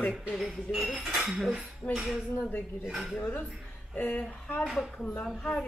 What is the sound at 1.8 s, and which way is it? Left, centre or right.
Speech, left.